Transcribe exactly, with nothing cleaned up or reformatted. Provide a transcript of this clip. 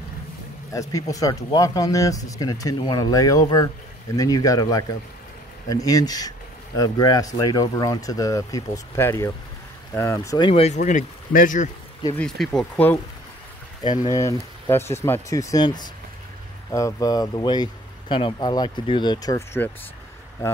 As people start to walk on this, it's gonna tend to wanna lay over, and then you got a, like a, an inch of grass laid over onto the people's patio. Um, so anyways, we're gonna measure, give these people a quote, and then that's just my two cents of uh, the way kind of I like to do the turf strips.